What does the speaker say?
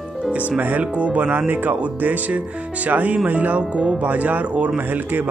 इस महल को बनाने का उद्देश्य शाही महिलाओं को बाजार और महल के।